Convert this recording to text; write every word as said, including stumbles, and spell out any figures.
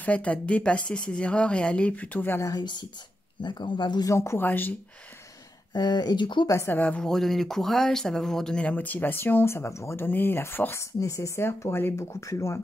Fait, à dépasser ses erreurs et aller plutôt vers la réussite. D'accord? On va vous encourager. Euh, et du coup, bah, ça va vous redonner le courage, ça va vous redonner la motivation, ça va vous redonner la force nécessaire pour aller beaucoup plus loin.